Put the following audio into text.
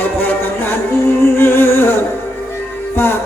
พ่อกำนัน ฝาก